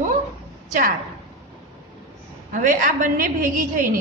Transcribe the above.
4. હવે આ બંને ભેગી થઈને.